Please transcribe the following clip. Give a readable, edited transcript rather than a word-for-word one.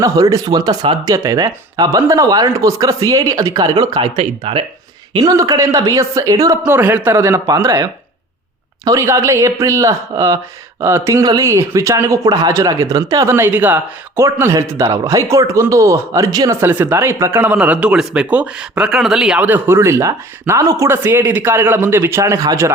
ಹೊರಡಿಸುವಂತ ಸಾಧ್ಯತೆ ಇದೆ. ಆ ಬಂಧನ ವಾರೆಂಟ್ಗೋಸ್ಕರ ಸಿಐಡಿ ಅಧಿಕಾರಿಗಳು ಕಾಯ್ತಾ ಇದ್ದಾರೆ. ಇನ್ನೊಂದು ಕಡೆಯಿಂದ BS ಯಡಿಯೂರಪ್ಪನವರು ಹೇಳ್ತಾ ಇರೋದೇನಪ್ಪಾ ಅಂದ್ರೆ, ಅವರಿಗಾಗಲೇ ಏಪ್ರಿಲ್ ತಿಂಗಳಲ್ಲಿ ವಿಚಾರಣೆಗೂ ಕೂಡ ಹಾಜರಾಗಿದ್ರಂತೆ. ಅದನ್ನು ಇದೀಗ ಕೋರ್ಟ್ನಲ್ಲಿ ಹೇಳ್ತಿದ್ದಾರೆ. ಅವರು ಹೈಕೋರ್ಟ್ಗೊಂದು ಅರ್ಜಿಯನ್ನು ಸಲ್ಲಿಸಿದ್ದಾರೆ, ಈ ಪ್ರಕರಣವನ್ನು ರದ್ದುಗೊಳಿಸಬೇಕು, ಪ್ರಕರಣದಲ್ಲಿ ಯಾವುದೇ ಹುರುಳಿಲ್ಲ, ನಾನು ಕೂಡ ಸಿಐಡಿ ಅಧಿಕಾರಿಗಳ ಮುಂದೆ ವಿಚಾರಣೆಗೆ.